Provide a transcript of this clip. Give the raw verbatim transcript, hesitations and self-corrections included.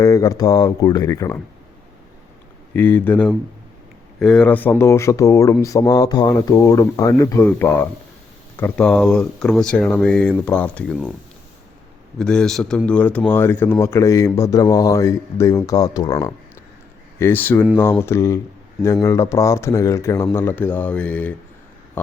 കർത്താവ് കൂടെ ഇരിക്കണം. ഈ ദിനം ഏറെ സന്തോഷത്തോടും സമാധാനത്തോടും അനുഭവിപ്പാൻ കർത്താവ് കൃപ ചെയ്യണമേ എന്ന് പ്രാർത്ഥിക്കുന്നു. വിദേശത്തും ദൂരത്തുമായിരിക്കുന്ന മക്കളെയും ഭദ്രമായി ദൈവം കാത്തുകൊള്ളണം. യേശുവിൻ നാമത്തിൽ ഞങ്ങളുടെ പ്രാർത്ഥന കേൾക്കണം നല്ല പിതാവേ.